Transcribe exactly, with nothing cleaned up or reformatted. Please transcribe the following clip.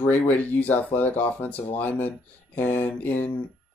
Great way to use athletic offensive linemen. And in